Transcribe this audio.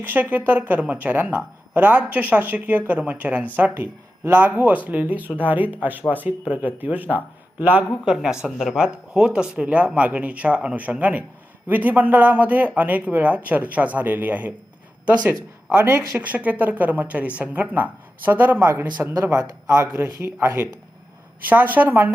शिक्षकेतर कर्मचाऱ्यांना राज्य शासकीय कर्मचाऱ्यांसाठी लागू असलेली सुधारित आश्वासित प्रगती योजना लागू करण्यासंदर्भात होत असलेल्या मागणीच्या अनुषंगाने विधिमंडळामध्ये अनेक वेळा चर्चा झालेली आहे. तसेच अनेक शिक्षकेतर कर्मचारी संघटना सदर मागणी संदर्भात आग्रही आहेत. शासन मान्य.